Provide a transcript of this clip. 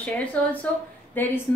Shares also. There is